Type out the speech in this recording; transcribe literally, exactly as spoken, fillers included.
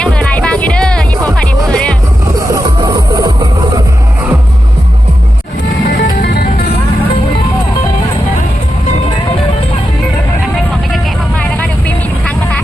ยังเหลือหลายบางอยู่เด้อยี่พอค่ะดีมือเด้อ ของก็เยอะแยะมากมายนะคะหนึ่งปีมีหนึ่งครั้งนะคะ